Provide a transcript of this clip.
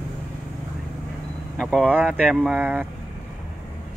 Nó có tem.